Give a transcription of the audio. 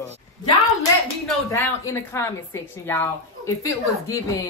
Y'all let me know down in the comment section, y'all, if it was giving.